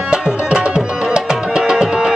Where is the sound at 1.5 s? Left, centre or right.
Centre.